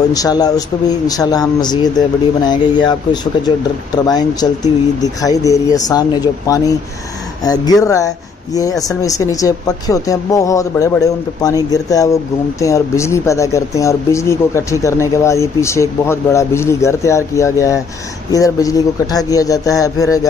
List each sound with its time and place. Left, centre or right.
0.1 s speech: centre